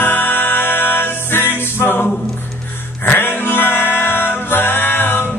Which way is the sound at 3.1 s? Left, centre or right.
Left.